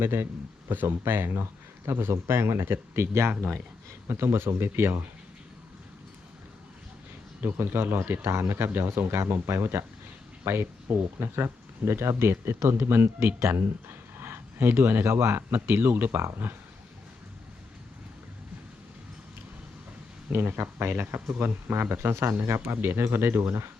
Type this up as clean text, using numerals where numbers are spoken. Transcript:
ไม่ได้ผสมแป้งเนาะถ้าผสมแป้งมันอาจจะติดยากหน่อย มันต้องผสมเพียวๆทุกคนก็รอติดตามนะครับ เดี๋ยวสงกรานต์ผมไปว่าจะ ไปปลูกนะครับ เดี๋ยวจะอัปเดตไอ้ต้นที่มันติดจัน ให้ด้วยนะครับ ว่ามันติดลูกหรือเปล่านะ นี่นะครับไปแล้วครับทุกคนมาแบบสั้นๆนะครับ อัปเดตให้ทุกคนได้ดูนะ